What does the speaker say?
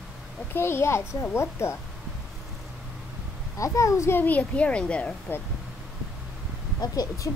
Okay, yeah, it's not, what the? I thought it was gonna be appearing there, but okay, it should.